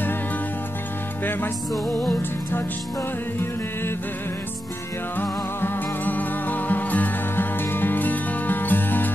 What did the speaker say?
Bear my soul to touch the universe beyond.